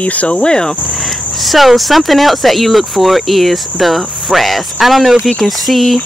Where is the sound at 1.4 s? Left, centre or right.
Centre.